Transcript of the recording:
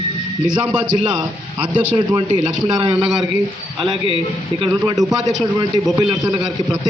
నిజామాబాద్ జిల్లా అధ్యక్షుడైనటువంటి లక్ష్మీనారాయణ అన్న గారికి, అలాగే ఇక్కడ ఉన్నటువంటి ఉపాధ్యక్షుడైనటువంటి బొబ్బిలి నరసన్న గారికి ప్రత్యేక.